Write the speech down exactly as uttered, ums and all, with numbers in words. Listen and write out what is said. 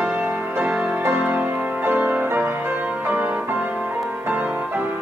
(no speech)